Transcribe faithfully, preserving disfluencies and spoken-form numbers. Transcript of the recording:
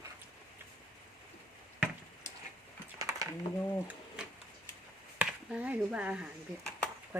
โน่ ไม่รู้ว่าอาหารเผ็ด